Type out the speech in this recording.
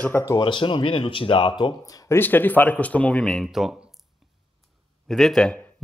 Giocatore, se non viene lucidato, rischia di fare questo movimento. Vedete?